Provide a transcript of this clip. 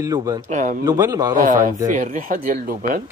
اللبان. اللبان المعروف عند فيه الريحة ديال اللبان.